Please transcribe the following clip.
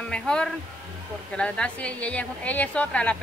Mejor, porque la verdad sí, ella es otra la